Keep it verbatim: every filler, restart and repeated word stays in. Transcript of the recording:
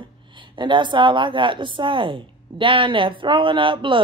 And that's all I got to say. Down there throwing up blood.